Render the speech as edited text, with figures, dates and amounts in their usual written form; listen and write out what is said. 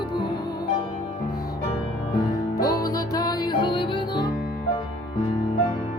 Любов, повнота і глибина.